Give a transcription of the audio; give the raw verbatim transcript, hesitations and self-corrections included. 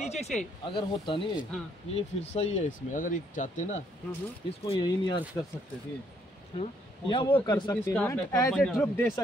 नीचे से। अगर होता नहीं, हाँ। ये फिर सही है इसमें। अगर एक चाहते ना, हाँ, हाँ। इसको यही नहीं अर्ज कर सकते थे। हाँ। या वो कर सकते हैं, as a drip दे सकते।